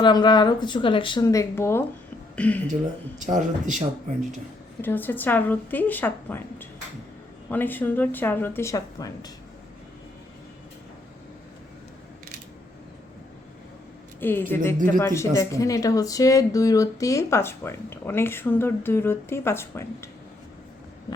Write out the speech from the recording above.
আমরা আরো কিছু কালেকশন দেখব। এটা হলো 4 রত্তি 7 পয়েন্ট। এটা এটা হচ্ছে 4 রত্তি 7 পয়েন্ট, অনেক সুন্দর, 4 রত্তি 7 পয়েন্ট। এই যে দেখতে পাচ্ছি, দেখেন এটা হচ্ছে 2 রত্তি 5 পয়েন্ট, অনেক সুন্দর, 2 রত্তি 5 পয়েন্ট।